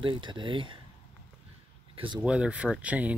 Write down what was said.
Day today because the weather for a change.